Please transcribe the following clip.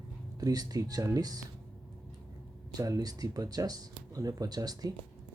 30થી 40, 40થી 50 અને 50થી